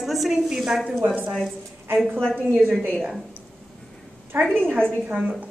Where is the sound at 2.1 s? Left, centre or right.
Centre.